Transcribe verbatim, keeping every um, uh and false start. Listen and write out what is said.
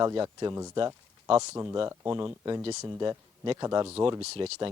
Yaktığımızda aslında onun öncesinde ne kadar zor bir süreçten